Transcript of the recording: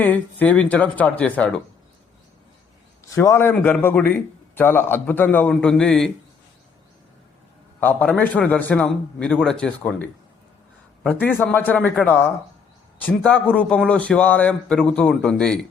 సేవించడం స్టార్ట్ చేశాడు. శివాలయం గర్భగుడి చాలా అద్భుతంగా ఉంటుంది. ఆ పరమేశ్వరి దర్శనం మీరు కూడా చేసుకోండి. ప్రతి సంవత్సరం ఇక్కడ చింతాకు రూపంలో శివాలయం పెరుగుతూ ఉంటుంది.